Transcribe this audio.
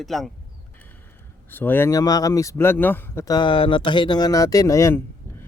Wait lang. So ayan nga mga kamix vlog, no. At natahi na nga natin, ayan.